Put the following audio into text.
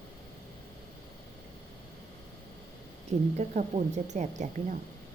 กินกับข้าวปุ้นแซ่บๆ จ้ะพี่น้อง